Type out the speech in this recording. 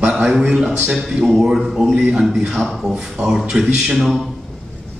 But I will accept the award only on behalf of our traditional